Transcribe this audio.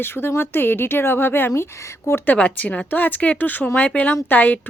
শুধুমাত্র এডিটের অভাবে আমি করতে পারছি না। তো আজকে একটু সময় পেলাম, তাই একটু।